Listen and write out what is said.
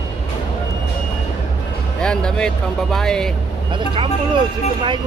Ayan, damit, pang babae.